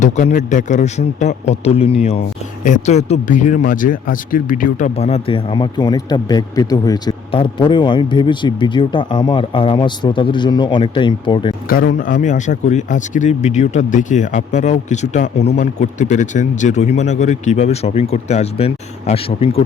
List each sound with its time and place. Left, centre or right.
0.0 s speech: left
11.7 s a man's voice: left